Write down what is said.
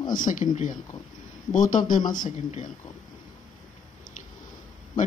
A secondary alcohol. Both of them are secondary alcohol. But